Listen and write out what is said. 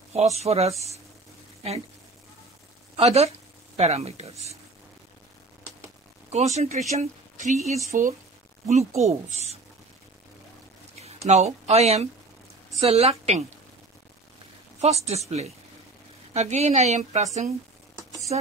phosphorus and other parameters. Concentration 3 is for glucose. Now I am selecting first display. Again I am pressing set.